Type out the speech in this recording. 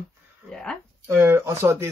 Og så det.